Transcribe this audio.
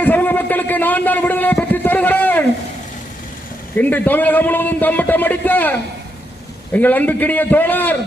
சமூக மக்களுக்கு நான் தான் விடுதலை பெற்று தருகிறேன் என்று தமிழகம் முழுவதும் தம்பட்டம் அடித்த எங்கள் அன்புக்கினிய தோழர்.